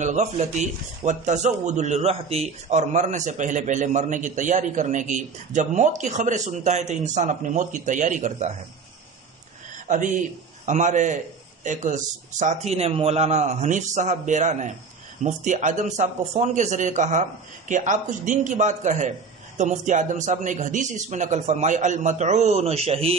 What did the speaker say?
गफलती व तज़व्वुदुल लिर्रहती, और मरने से पहले पहले मरने की तैयारी करने की। जब मौत की खबरें सुनता है तो इंसान अपनी मौत की तैयारी करता है। अभी हमारे एक साथी ने, मौलाना हनीफ साहब बेरा ने मुफ्ती आदम साहब को फ़ोन के ज़रिए कहा कि आप कुछ दिन की बात कहे, तो मुफ्ती आदम साहब ने एक हदीस इसमें नकल फरमाई, अल मतऊन शहीद।